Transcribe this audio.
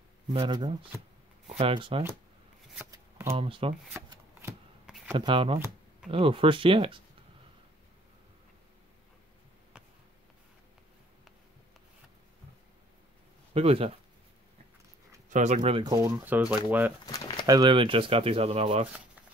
Metagross, Quagsire, Omastar, Hippowdon. Oh, first GX. Wigglytuff. So it was like really cold, so it was like wet. I literally just got these out of the mailbox.